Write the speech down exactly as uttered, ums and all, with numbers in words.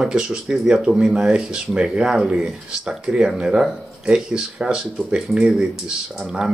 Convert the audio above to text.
Και σωστή διατομή να έχεις μεγάλη στα κρύα νερά, έχεις χάσει το παιχνίδι της ανάμειξης.